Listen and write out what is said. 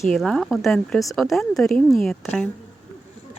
Тіла 1 плюс 1 дорівнює 3.